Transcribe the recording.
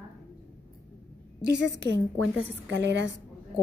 Dices que encuentras escaleras.